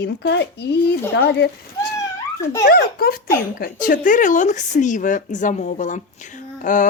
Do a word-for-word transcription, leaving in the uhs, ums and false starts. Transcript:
І далі да, кофтинка. Чотири лонгсліви замовила. Е,